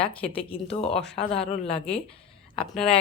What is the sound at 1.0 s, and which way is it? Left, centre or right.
Speech, centre.